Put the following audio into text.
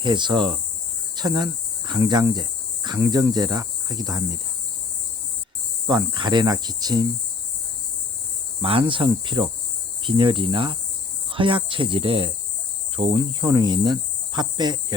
해서 천연 강장제, 강정제라 하기도 합니다. 또한 가래나 기침, 만성피로, 빈혈이나 허약 체질에 좋은 효능이 있는 팥배.